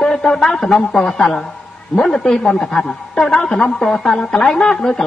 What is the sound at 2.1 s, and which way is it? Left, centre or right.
A man's voice, left.